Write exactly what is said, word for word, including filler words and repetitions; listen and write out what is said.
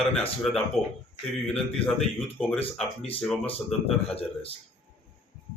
અને આશીર્વાદ આપો તેવી વિનંતી સાથે યુથ કોંગ્રેસ આપની સેવામાં સદંતર હાજર રહેશે.